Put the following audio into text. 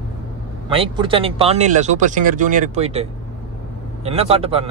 Mic பிடிச்ச அன்னைக்கு பாடின இல்ல சூப்பர் சிங்கர் ஜூனியருக்கு போயிட்டு என்ன பாட்டு பாடின?